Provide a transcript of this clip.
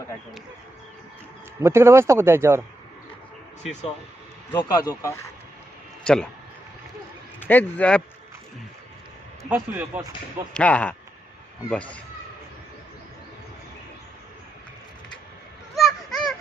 काय करायचं? मग तिकडे बसतो का त्याच्यावर? शिसॉ, झोका झोका. चला हे. बस तुझे, बस बस. हा हा, बस.